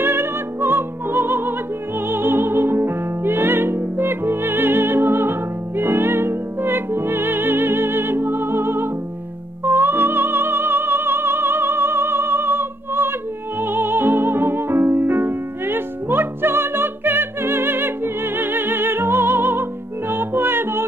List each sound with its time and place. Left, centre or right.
0.0 s music: right